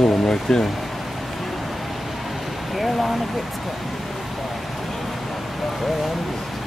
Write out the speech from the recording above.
One right there. Carolina Grits Company. Carolina Grits.